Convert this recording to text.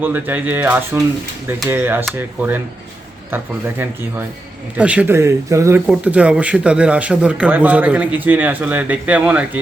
বলতে চাই যে আসুন, দেখে আসে করেন, তারপর দেখেন কি হয়। এটাই। সেটাই, যারা যারা করতে চায় অবশ্যই তাদের আসা দরকার, বোঝা ভয় পাওয়ার এখানে দরকার। কিছুই নেই আসলে, দেখতে এমন আর কি।